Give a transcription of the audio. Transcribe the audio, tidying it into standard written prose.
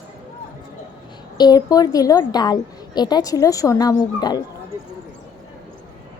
এরপর দিল ডাল, এটা ছিল সোনা মুগ ডাল।